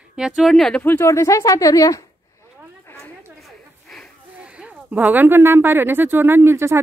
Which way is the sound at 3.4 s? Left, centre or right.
Centre.